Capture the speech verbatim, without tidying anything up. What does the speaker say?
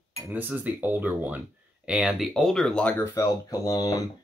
And this is the older one. And the older Lagerfeld cologne